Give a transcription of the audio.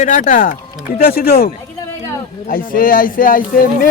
Tata. তৃতীয় সুযোগ, আইসে আইসে আইসে।